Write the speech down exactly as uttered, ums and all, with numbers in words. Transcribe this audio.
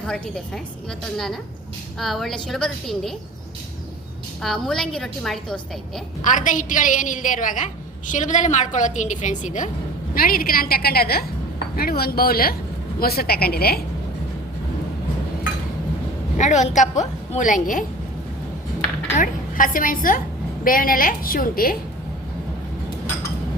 ಹೊರಟಿದೆ ಫ್ರೆಂಡ್ಸ್. ಇವತ್ತೊಂದು ನಾನು ಆ, ಒಳ್ಳೆ ಸುಲಭದ ತಿಂಡಿ ಆ, ಮೂಲಂಗಿ ರೊಟ್ಟಿ ಮಾಡಿ ತೋರಿಸ್ತಾ ಇದ್ದೆ. ಅರ್ಧ ಹಿಟ್ಟುಗಳು ಏನು ಇಲ್ಲದೆ ಇರುವಾಗ ಸುಲಭದಲ್ಲಿ ಮಾಡ್ಕೊಳ್ಳೋ ತಿಂಡಿ ಫ್ರೆಂಡ್ಸ್ ಇದು. ನೋಡಿ, ಇದಕ್ಕೆ ನಾನು ತಗೊಂಡದು ನೋಡಿ, ಒಂದು ಬೌಲ್ ಮೊಸರು ತಗೊಂಡಿದೆ. ನೋಡಿ, ಒಂದು ಕಪ್ಪು ಮೂಲಂಗಿ. ನೋಡಿ, ಹಸಿಮೆಣಸು, ಬೇವಿನೆಲೆ, ಶುಂಠಿ.